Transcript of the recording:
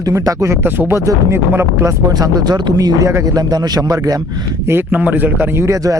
तुम्ही टाकू शकता. सोबत जर तुम्ही तुम्हाला प्लस पॉईंट सांगतो, जर तुम्ही युरिया का घेतला मित्रांनो 100 ग्रॅम, एक नंबर रिझल्ट. कारण युरिया जो आहे.